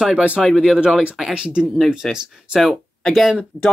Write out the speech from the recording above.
Side by side with the other Daleks, I actually didn't notice. So again,